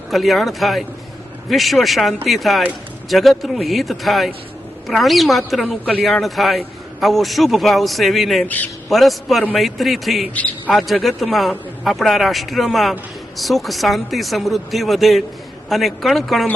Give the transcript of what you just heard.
કલ્યાણ થાય, વિશ્વ શાંતિ થાય, જગતનું હિત થાય, પ્રાણી માત્રનું કલ્યાણ થાય, આવો શુભ ભાવ સેવીને પરસ્પર મૈત્રીથી આ જગતમાં, આપણા રાષ્ટ્રમાં સુખ, શાંતિ, સમૃદ્ધિ વધે અને કણ કણમાં.